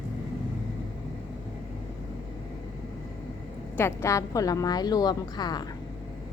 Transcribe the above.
จัดจานผลไม้รวมค่ะ